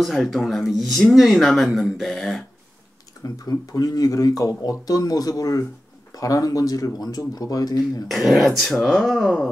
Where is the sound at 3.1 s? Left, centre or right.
Left.